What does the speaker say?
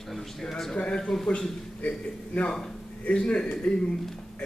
I understand, so. Can I ask one question? Now, isn't it even